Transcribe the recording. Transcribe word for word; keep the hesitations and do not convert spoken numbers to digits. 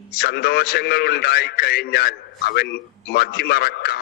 സന്തോഷങ്ങൾ ഉണ്ടായിക്കഴിഞ്ഞാൽ അവൻ മതിമറക്കാൻ.